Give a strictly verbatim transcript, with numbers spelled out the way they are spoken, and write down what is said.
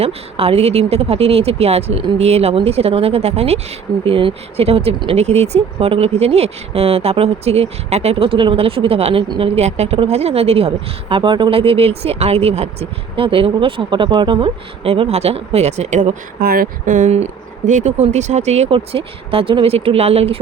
আর এদিকে ডিমটাকে ফাটিয়ে নিয়েছি পেঁয়াজ দিয়ে লবণ দিয়ে, সেটা তোমাদেরকে দেখায়নি, সেটা হচ্ছে রেখে দিয়েছি। পরোটাগুলো ভেজে নিয়ে তারপরে হচ্ছে গিয়ে একটা একটা করে তুলে নেবো, তাহলে সুবিধা হবে। নাহলে যদি একটা একটা করে ভাজি না তাহলে দেরি হবে। আর পরোটাগুলো একদিকে বেলছি আর একদিকে ভাজছি, জানো তো, এরকম করে সব কটা পরোটা আমার এবার ভাজা হয়ে গেছে। এরকম। আর যেহেতু খুন্তির সাহায্যে ইয়ে করছে তার জন্য বেশ একটু লাল লাল কি।